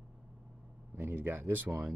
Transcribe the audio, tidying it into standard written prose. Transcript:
And he's got this one.